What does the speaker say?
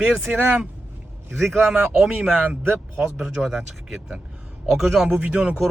Bersang ham reklama olmayman deb hozir bir joydan chiqib ketdim. Okajon, bu videoni ko'rib.